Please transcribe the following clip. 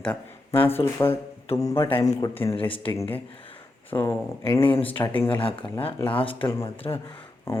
ನಾನು ಸ್ವಲ್ಪ ತುಂಬ ಟೈಮ್ ಕೊಡ್ತೀನಿ ರೆಸ್ಟಿಂಗ್ಗೆ. ಸೊ ಎಣ್ಣೆಯನ್ನು ಸ್ಟಾರ್ಟಿಂಗಲ್ಲಿ ಹಾಕಲ್ಲ, ಲಾಸ್ಟಲ್ಲಿ ಮಾತ್ರ.